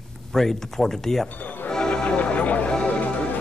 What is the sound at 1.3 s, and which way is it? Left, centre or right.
Music, left.